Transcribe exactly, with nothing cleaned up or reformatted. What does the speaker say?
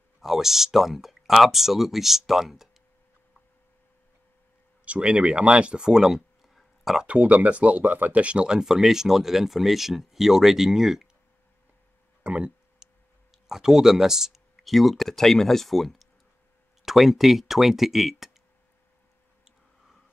I was stunned, absolutely stunned. So anyway, I managed to phone him and I told him this little bit of additional information onto the information he already knew. And when I told him this, he looked at the time in his phone, twenty twenty-eight.